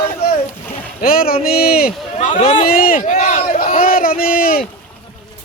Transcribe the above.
এ Roni, Roni, এ Roni.